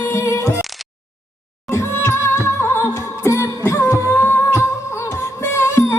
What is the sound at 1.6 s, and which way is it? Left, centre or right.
Music, left.